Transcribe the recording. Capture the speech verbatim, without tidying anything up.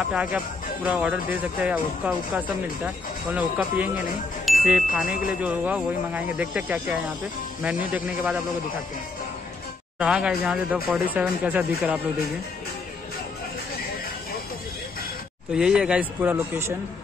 पे आके आप पूरा ऑर्डर दे सकते हैं, या हुक्का उक्का सब मिलता है। तो हम लोग हुक्का पियेंगे नहीं, सिर्फ खाने के लिए जो होगा वही मंगाएंगे। देखते हैं क्या क्या है यहाँ पे, मेन्यू देखने के बाद आप लोगों को दिखाते हैं। हाँ गाइस, यहाँ से the forty seven कैसा दिख रहा है आप लोग देखिए। तो यही है गाइस पूरा लोकेशन।